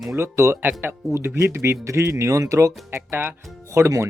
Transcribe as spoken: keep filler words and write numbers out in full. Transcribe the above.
মূলত একটা উদ্ভিদ বৃদ্ধি নিয়ন্ত্রক একটা হরমোন।